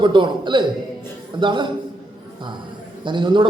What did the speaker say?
പെട്ടോണം അല്ലേ? എന്താണ്? ഞാൻ ഒന്നുകൂടെ.